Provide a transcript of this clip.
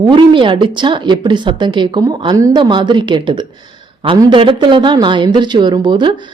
உரிமை அடித்தா எப்படி சத்தம் கேட்குமோ அந்த மாதிரி கேட்டது. அந்த இடத்துல தான் நான் எந்திரிச்சு வரும்போது.